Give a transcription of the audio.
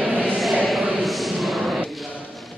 Nei secoli, Signore.